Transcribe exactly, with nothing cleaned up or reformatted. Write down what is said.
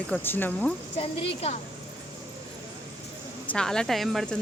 వచ్చినాము. చంద్రిక. చాలా టైం పడుతుంది.